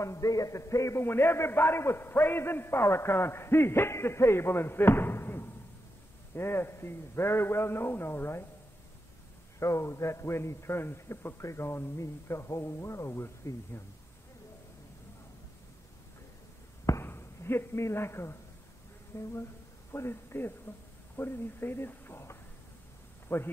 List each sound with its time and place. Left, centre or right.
0.0 s a man's voice: left
1.0 s a man's voice: left
9.6 s a man's voice: left
17.0 s a man's voice: left